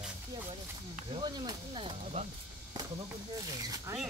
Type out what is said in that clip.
두 번이면 끝나요. 서너 번 해야 돼. 아니.